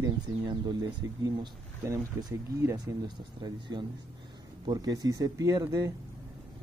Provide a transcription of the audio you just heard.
Enseñándoles, tenemos que seguir haciendo estas tradiciones, porque si se pierde,